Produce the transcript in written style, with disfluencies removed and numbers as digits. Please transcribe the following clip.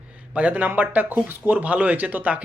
বা যাদের নাম্বারটা খুব স্কোর ভালো হয়েছে, তো তাকে।